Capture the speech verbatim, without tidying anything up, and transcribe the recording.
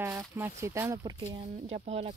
Marchitando porque ya, ya pasó la